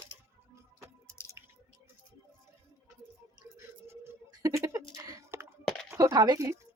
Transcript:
ও খাবে কি?